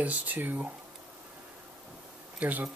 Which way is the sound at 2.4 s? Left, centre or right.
Right.